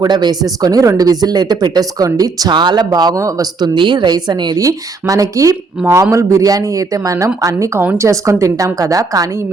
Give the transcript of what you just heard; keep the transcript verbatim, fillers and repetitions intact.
కూడా వేసేసుకొని రెండు విజిల్లు అయితే పెట్టేసుకోండి. చాలా బాగా వస్తుంది రైస్ అనేది. మనకి మామూలు బిర్యానీ అయితే మనం అన్ని కౌంట్ చేసుకొని తింటాం కదా, కానీ.